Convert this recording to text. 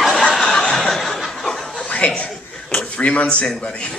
Wait, we're 3 months in, buddy.